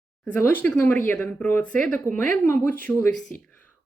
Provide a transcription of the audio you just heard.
Залучник номер 1. Про цей документ, мабуть, чули всі.